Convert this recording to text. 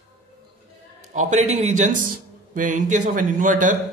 Operating regions, where in case of an inverter,